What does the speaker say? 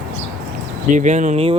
જે બહેનો નહીં.